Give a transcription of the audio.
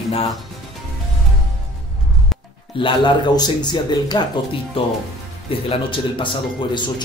La larga ausencia del gato Tito. Desde la noche del pasado jueves 8